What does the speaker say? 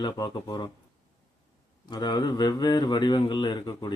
பார்க்க போகிறோம். அதாவது வெவ்வேறு வடிவங்களில் இருக்கக்கூடிய.